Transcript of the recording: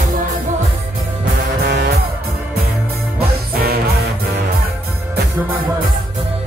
White. You're my wife.